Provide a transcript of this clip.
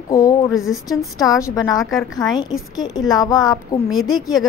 को resistant starch बनाकर खाएं। इसके अलावा आपको मैदे की अगर